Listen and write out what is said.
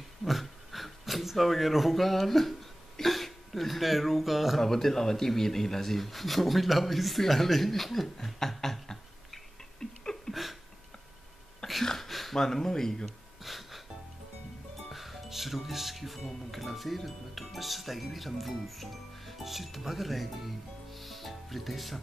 Pensavo che era un cane. Non era un cane. Ma po' te lave 'e piede chella sera? No, mi lavo la lingua. Ma nun me veco. Ciro, che schifo comunque la sera, ma tu ma stai che mi nfuso. Senti, ma che è che vedesse a